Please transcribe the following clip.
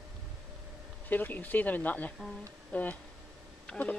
See, look, you can see them in that now. There. Oh,